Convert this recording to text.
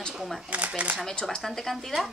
Espuma en el pelo, o sea, me he hecho bastante cantidad.